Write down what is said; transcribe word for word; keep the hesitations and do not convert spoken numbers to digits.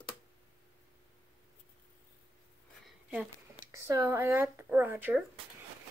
Yeah, so I got Roger.